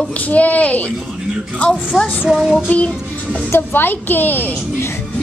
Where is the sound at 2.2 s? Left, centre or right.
Centre.